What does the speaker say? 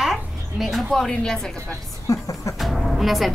No puedo abrir las alcaparras. Unas.